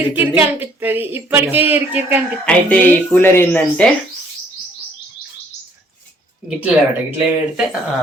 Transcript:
ఇరికిరికి అనిపిస్తుంది, ఇప్పటికే ఇరికిరికి అనిపిస్తుంది. అయితే ఈ కూలర్ ఏంటంటే గిట్ల పెడితే.